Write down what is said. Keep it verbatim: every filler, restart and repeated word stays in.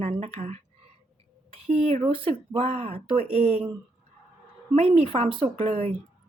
นั้นนะคะ ที่รู้สึกว่าตัวเอง ไม่มีความสุขเลย